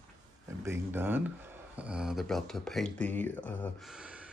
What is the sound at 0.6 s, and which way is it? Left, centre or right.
Speech, centre.